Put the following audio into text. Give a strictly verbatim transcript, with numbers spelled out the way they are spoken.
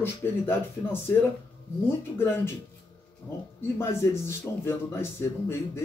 Prosperidade financeira muito grande. Não? E mas eles estão vendo nascer no meio deles.